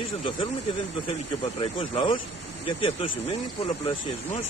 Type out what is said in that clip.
Δεν το θέλουμε και δεν το θέλει και ο πατραϊκός λαός, γιατί αυτό σημαίνει πολλαπλασιασμός.